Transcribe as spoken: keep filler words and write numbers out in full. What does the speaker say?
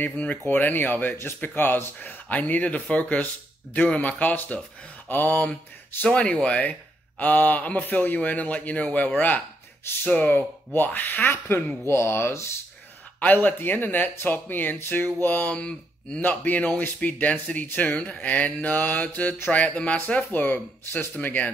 Even record any of it just because I needed to focus doing my car stuff. Um, so anyway, uh, I'm gonna fill you in and let you know where we're at. So what happened was I let the internet talk me into um, not being only speed density tuned and uh, to try out the mass airflow system again.